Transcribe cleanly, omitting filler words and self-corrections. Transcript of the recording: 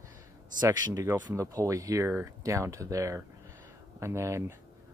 section to go from the pulley here down to there. And then